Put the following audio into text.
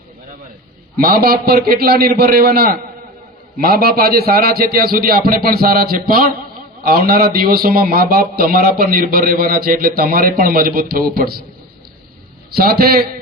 મા બાપ પર કેટલા નિર્ભર રહેવાના? મા બાપ આજે સારા છે ત્યાં સુધી આપણે પણ સારા છે, પણ આવનારા દિવસોમાં મા બાપ તમારા પર નિર્ભર રહેવાના છે, એટલે તમારે પણ મજબૂત થવું પડશે. સાથે.